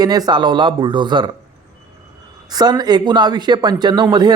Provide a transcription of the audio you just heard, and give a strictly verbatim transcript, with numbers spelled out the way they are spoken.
ने चालवला बुलडोझर. सन एकोणावीसशे पंच्याण्णवमध्ये.